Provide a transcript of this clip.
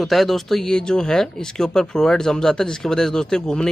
होता है दोस्तों ये जो है इसके ऊपर फ्लोराइड जम जाता है, जिसकी वजह से दोस्तों घूम नहीं।